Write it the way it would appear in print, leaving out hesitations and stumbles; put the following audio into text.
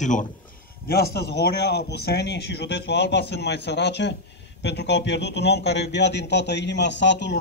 De astăzi, Horea, Apuseni și județul Alba sunt mai sărace pentru că au pierdut un om care iubea din toată inima satul.